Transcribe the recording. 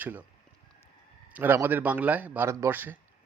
ছিল। আর আমাদের বাংলায়, ভারতবর্ষে।